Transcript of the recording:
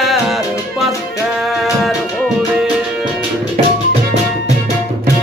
بس خیر ہووے۔